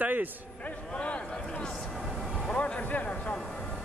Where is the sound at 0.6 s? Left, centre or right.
Left.